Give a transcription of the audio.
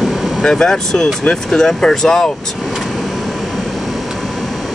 Reversus, lift the dampers out.